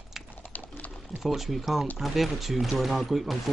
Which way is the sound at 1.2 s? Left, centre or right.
Centre.